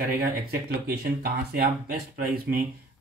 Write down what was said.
करेगा exact location कहाँ से आप बेस्ट प्राइस में।